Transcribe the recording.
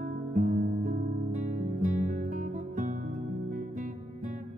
(no speech)